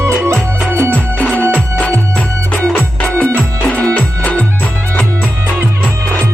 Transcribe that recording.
(no speech)